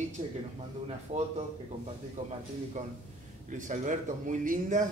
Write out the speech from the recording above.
Que nos mandó unas fotos que compartí con Martín y con Luis Alberto, muy lindas.